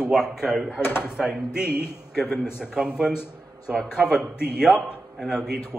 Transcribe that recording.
Work out how to find D given the circumference. So I covered D up and I read what